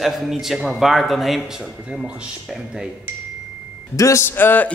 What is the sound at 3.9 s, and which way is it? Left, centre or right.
Speech, left.